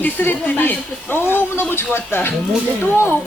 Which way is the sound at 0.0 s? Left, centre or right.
Left.